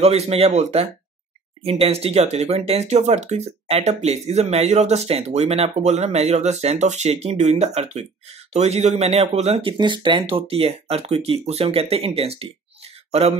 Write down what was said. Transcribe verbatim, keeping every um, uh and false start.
तो अब इसमें क्या बोलता है, इंटेंसिटी क्या होती है। देखो intensity of earthquake at a place is a measure of the strength, वही मैंने आपको बोला ना, measure of the strength of shaking during the earthquake. तो वही चीज होगी, मैंने आपको बोला ना कितनी स्ट्रेंथ होती है अर्थक्वेक की, उसे हम कहते हैं इंटेंसिटी। और अब।